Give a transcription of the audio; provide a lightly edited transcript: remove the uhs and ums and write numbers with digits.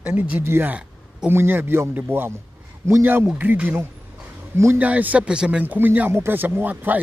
Ne gyidie a wɔn nyaa bi a wɔde boa mo. Monyaa mo greedy no. Monyae sɛ pɛsɛmenkominya a mopɛ sɛ mo acquire.